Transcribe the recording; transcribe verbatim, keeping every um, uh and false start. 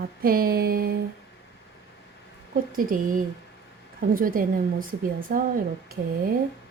앞에 꽃들이 강조되는 모습이어서 이렇게.